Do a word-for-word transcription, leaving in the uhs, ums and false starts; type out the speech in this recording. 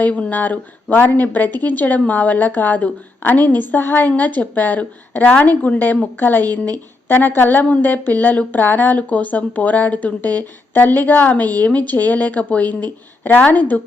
ఉన్నారు. వారిని బ్రతికించడం మా వల్ల కాదు అని నిస్సహాయంగా చెప్పారు. రాణి గుండె ముక్కలయ్యింది. తన కళ్ళ ముందే పిల్లలు ప్రాణాల కోసం పోరాడుతుంటే తల్లిగా ఆమె ఏమీ చేయలేకపోయింది. రాణి దుఃఖ.